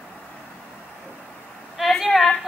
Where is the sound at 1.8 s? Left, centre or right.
Centre.